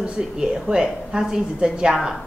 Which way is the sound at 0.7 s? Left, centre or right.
Centre.